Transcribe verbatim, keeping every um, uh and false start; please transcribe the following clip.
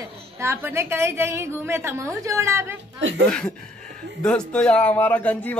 तो अपने कहीं जाई घूमे थमहू जोड़ाबे। दो, दोस्तों यहाँ हमारा गंजी।